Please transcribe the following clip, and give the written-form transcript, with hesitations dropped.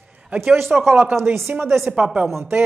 Aqui eu estou colocando em cima desse papel manteiga.